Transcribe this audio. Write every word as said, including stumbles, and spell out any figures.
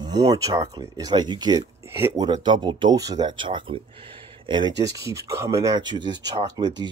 More chocolate. It's like you get hit with a double dose of that chocolate. And it just keeps coming at you, this chocolate, these.